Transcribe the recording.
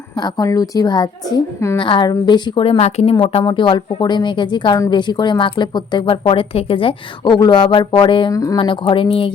এখন লুচি ভাজছি। আর বেশি করে মাখিনি, মোটামুটি অল্প করে মেখেছি, কারণ বেশি করে মাখলে প্রত্যেকবার পরে থেকে যায়, ওগুলো আবার পরে মানে ঘরে নিয়ে।